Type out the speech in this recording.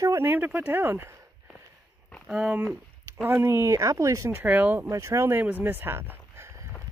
Sure what name to put down. On the Appalachian Trail, my trail name was Mishap.